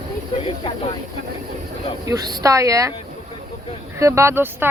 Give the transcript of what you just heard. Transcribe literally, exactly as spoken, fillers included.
Już wstaje. Chyba dostaje.